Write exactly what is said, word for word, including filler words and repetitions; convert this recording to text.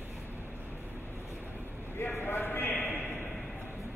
Вверх возьми.